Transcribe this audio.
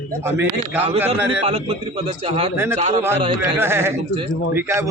आम्ही काम करणारे. पालकमंत्री पदाचे आहात. चार नाही, तो भाग आमदार आहेत वेगळा आहे. तुमचे. मी काय.